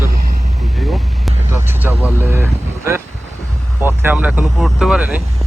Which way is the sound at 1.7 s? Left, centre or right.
Centre.